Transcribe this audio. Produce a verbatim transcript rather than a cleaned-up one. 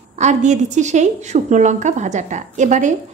আর দিয়ে দিচ্ছি সেই শুকনো লঙ্কা ভাজাটা। এবারে।